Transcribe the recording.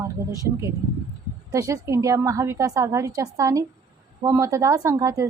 मार्गदर्शन केले. तसेच इंडिया महाविकास आघाडीच्या स्थानिक व मतदारसंघातील.